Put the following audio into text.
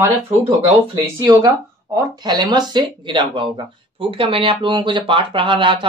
हमारा फ्रूट होगा वो फ्लेसी होगा और थैलेमस से घिरा हुआ होगा। फ्रूट का मैंने आप लोगों को जब पाठ पढ़ा रहा था